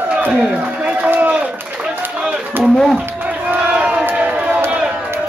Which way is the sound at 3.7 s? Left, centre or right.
Right.